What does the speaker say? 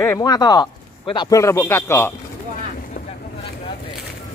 Mau ngatok. Kowe tak bel rembuk kat kok.